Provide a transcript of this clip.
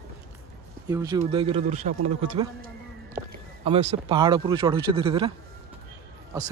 ଇଏ ହେଉଛି ଉଦୟଗିରିର ଦୃଶ୍ୟ, ଆପଣ ଦେଖୁଥିବେ। ଆମେ ସେ ପାହାଡ଼ ଉପରକୁ ଚଢ଼ୁଛେ ଧୀରେ ଧୀରେ। ଆଉ।